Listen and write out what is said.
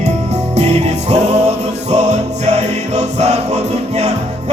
І від сходу сонця, і до заходу дня.